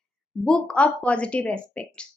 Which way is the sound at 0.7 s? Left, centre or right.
Left.